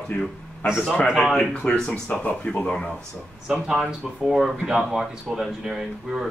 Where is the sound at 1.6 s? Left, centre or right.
Left.